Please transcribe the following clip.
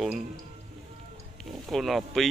កូនអពី